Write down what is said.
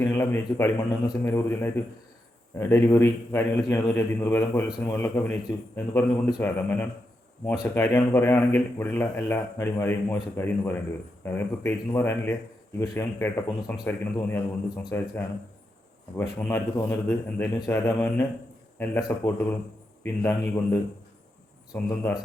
സീനുകൾ അഭിനയിച്ചു. കളിമണ്ണ് എന്ന സിനിമയിൽ ഒറിജിനലായിട്ട് ഡെലിവറി കാര്യങ്ങൾ ചെയ്യണത്, രതി നിർവേദം പോലുള്ള സിനിമകളിലൊക്കെ അഭിനയിച്ചു എന്ന് പറഞ്ഞുകൊണ്ട് ശ്വേതാ മേനോൻ മോശക്കാരിയാണെന്ന് പറയുകയാണെങ്കിൽ ഇവിടെയുള്ള എല്ലാ നടിമാരെയും മോശക്കാരി എന്ന് പറയേണ്ടി വരും. കാരണം പ്രത്യേകിച്ചൊന്നും പറയാനില്ല. ഈ വിഷയം കേട്ടപ്പോൾ ഒന്ന് സംസാരിക്കണം തോന്നി, അതുകൊണ്ട് സംസാരിച്ചതാണ്. അപ്പോൾ വിഷമമൊന്നും ആർക്കും തോന്നരുത്. എന്തായാലും ശ്വേതാ മേനോന് എല്ലാ സപ്പോർട്ടുകളും പിന്താങ്ങിക്കൊണ്ട് സ്വന്തം ദാസൻ.